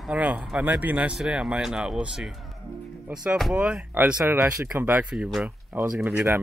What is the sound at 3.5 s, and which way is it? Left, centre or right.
Speech, centre.